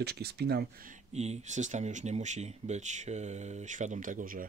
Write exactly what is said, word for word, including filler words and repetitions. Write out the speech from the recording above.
Wtyczki spinam i system już nie musi być świadom tego, że